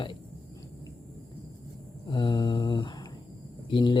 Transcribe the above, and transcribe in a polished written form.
Inlet.